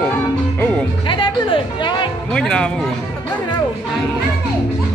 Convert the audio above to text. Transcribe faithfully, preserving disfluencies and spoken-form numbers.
Wowɔ mu. Mo nyinaa mo wɔ mu.